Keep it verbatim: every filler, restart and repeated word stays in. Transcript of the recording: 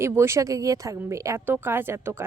এই বৈশাখে গিয়ে থামবে, এত কাজ এত কাজ।